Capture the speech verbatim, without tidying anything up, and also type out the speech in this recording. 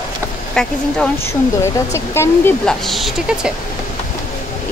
প্যাকেজিংটা অনেক সুন্দর। এটা হচ্ছে ক্যান্ডি ব্লাশ, ঠিক আছে?